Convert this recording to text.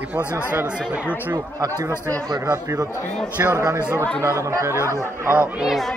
I pozivam sve da se priključuju aktivnostima koje grad Pirot će organizovati u narednom periodu, a u